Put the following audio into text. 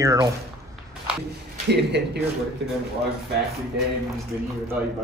Urinal. Being in here working in a long factory day and just in here with all your